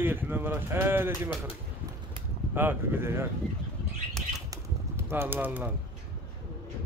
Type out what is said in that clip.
الحمام راه شحال هادي ما خرج. هاك البداية هاك. الله الله الله.